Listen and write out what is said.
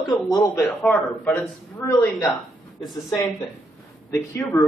A little bit harder, but it's really not. It's the same thing. The cube root.